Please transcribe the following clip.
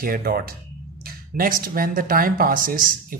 Here dot. Next, when the time passes, if